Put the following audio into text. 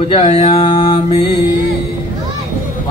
पूजयामि।